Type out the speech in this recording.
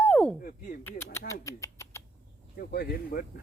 เออพี่มาทางพี่ เจ้าก็เห็นเบิด